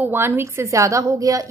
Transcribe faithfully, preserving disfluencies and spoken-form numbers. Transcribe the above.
One week से ज्यादा हो गया।